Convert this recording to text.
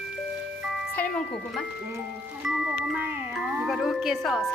삶은 고구마? 네, 삶은 고구마예요. 이걸 으깨서.